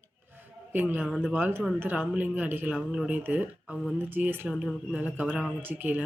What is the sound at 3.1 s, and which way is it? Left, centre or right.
Speech, right.